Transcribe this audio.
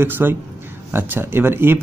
X Y. আচ্ছা, এবার এ।